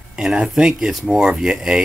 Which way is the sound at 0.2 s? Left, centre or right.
Centre.